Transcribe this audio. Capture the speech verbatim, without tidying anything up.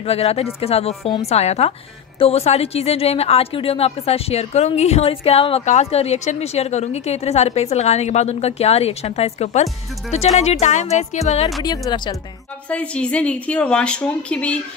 वगैरह था जिसके साथ वो फोम सा आया था। तो वो सारी चीज़ें जो है मैं आज की वीडियो में आपके साथ शेयर करूंगी और इसके अलावा वकास का रिएक्शन भी शेयर करूंगी कि इतने सारे पैसे लगाने के बाद उनका क्या रिएक्शन था इसके ऊपर। तो चलें जी, टाइम वेस्ट किए बगैर वीडियो की तरफ चलते हैं। काफ़ी सारी चीज़ें ली थी और वाशरूम की भी।